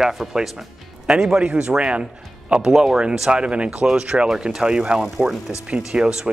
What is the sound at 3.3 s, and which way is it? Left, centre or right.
Speech, right.